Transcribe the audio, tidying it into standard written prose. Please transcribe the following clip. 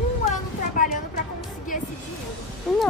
Um ano trabalhando pra conseguir esse dinheiro. Não.